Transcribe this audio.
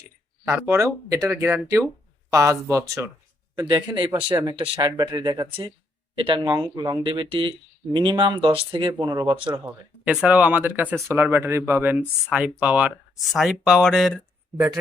তারপরেও এটার গ্যারান্টিও 5 বছর। দেখেন, এই পাশে আমি একটা 60 ব্যাটারি দেখাচ্ছি। এটা লংজিভিটি মিনিমাম 10 থেকে 15 বছর হবে। এছাড়াও আমাদের কাছে সোলার ব্যাটারি পাবেন সাইফ পাওয়ারের ব্যাটারি।